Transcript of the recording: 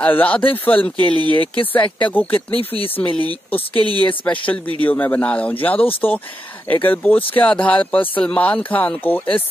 Radhe film के लिए किस एक्टर को कितनी फीस मिली उसके लिए स्पेशल वीडियो मैं बना रहा हूं। जी हाँ दोस्तों, एक रिपोर्ट्स के आधार पर सलमान खान को इस